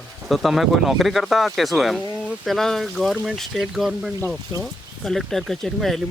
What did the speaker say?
તો તમે કોઈ નોકરી કરતા કે શું એમ? હું પહેલાં ગવર્મેન્ટ, સ્ટેટ ગવર્મેન્ટમાં હતો, કલેક્ટર કચેરીમાં.